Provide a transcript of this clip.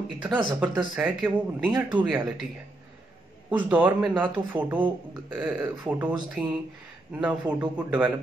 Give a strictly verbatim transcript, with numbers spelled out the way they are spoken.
इतना ज़बरदस्त है कि वो near to reality है। उस दौर में ना तो फोटो फोटोज़ थी, ना फोटो को डेवलप।